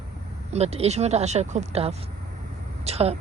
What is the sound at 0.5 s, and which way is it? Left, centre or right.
A woman's voice, right.